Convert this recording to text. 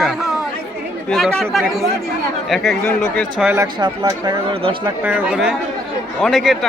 প্রিয় দর্শক দেখুন, এক একজন লোকের 6 লাখ 7 লাখ টাকা করে, 10 লাখ টাকা করে অনেকের।